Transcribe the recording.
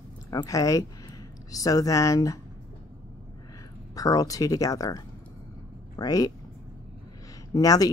Okay, so then purl two together, right? Now that